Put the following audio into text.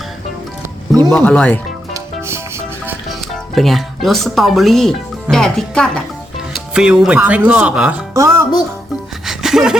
มีบอกอร่อย เป็นไง รสสตรอเบอรี่แต่ที่กัดอ่ะ feel เหมือนไส้กรอกเหรอ เออบุกเหมือน